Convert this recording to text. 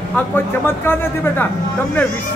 આ કોઈ ચમત્કાર નથી બેટા, તમને.